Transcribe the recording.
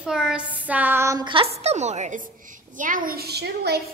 For some customers. Yeah, we should wait.